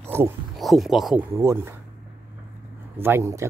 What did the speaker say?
Khủng, khủng quá khủng luôn. Vành chắc.